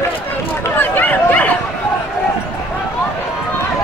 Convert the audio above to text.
Get him, get him!